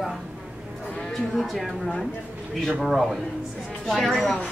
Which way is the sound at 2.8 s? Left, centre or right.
Centre.